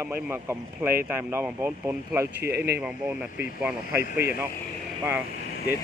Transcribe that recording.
អីមកកំ pl តែម្ដងបងប្អូនពុនផ្លូវឈៀអីនេះបងប្អូនណា2022ឯណោះបាទនិយាយ។